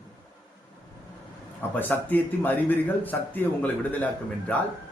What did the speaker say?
அப்ப சத்தியத்தையும் அறிவீர்கள், சத்தியம் உங்களை விடுதலையாக்கும் என்றால்.